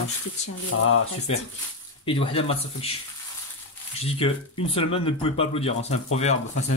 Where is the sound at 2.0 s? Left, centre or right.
Centre.